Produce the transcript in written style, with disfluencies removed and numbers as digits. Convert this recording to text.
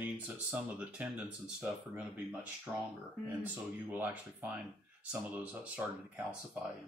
Means that some of the tendons and stuff are going to be much stronger. And so you will actually find some of those starting to calcify.